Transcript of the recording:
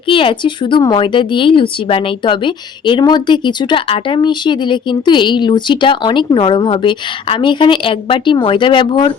কি আছে শুধু ময়দা দিয়েই লুচি বানাই, তবে এর মধ্যে কিছুটা আটা মিশিয়ে দিলে কিন্তু এই লুচিটা অনেক নরম হবে। আমি এখানে এক বাটি ময়দা ব্যবহার।